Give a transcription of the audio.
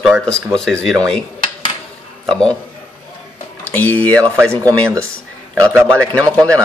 Tortas que vocês viram aí, tá bom? E ela faz encomendas. Ela trabalha que nem uma condenada.